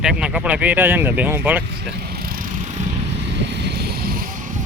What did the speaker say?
ટાઈપના કપડાં પહેર્યા છે ને, બે હું ભડક છે.